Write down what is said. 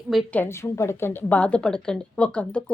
మీరు టెన్షన్ పడకండి, బాధపడకండి. ఒకందుకు.